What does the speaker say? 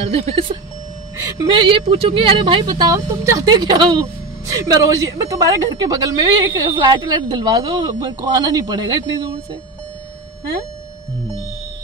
मैं ये पूछूंगी, अरे भाई बताओ तुम चाहते क्या हो? मैं तुम्हारे घर के बगल में भी एक फ्लैट व्लैट दिलवा दो, मेरे को आना नहीं पड़ेगा इतनी दूर से। हैं?